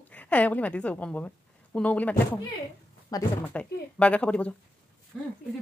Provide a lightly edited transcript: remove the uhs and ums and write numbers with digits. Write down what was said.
হে বুলি মাতিছে উপম বমে। পুনৌ বুলি মাতিলে খং। মাতিছে তোমাক তাই। বাৰ্গাৰ খাব দিব যোৱা।